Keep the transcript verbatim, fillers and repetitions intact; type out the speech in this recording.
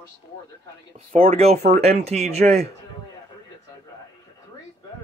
Four to go for M T J.